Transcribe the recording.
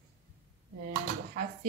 Waxaa.